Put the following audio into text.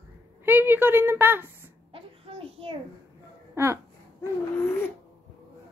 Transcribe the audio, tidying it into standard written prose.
Who have you got in the bus? I don't here. Oh.